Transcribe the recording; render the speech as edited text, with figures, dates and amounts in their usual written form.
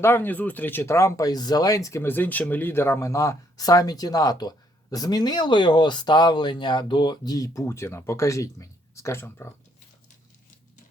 Нещодавні зустрічі Трампа із Зеленським і з іншими лідерами на саміті НАТО змінило його ставлення до дій Путіна? Покажіть мені. Скажу вам правду.